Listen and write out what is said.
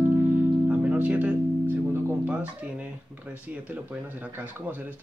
A menor 7, segundo compás tiene Re 7, lo pueden hacer acá, es como hacer este.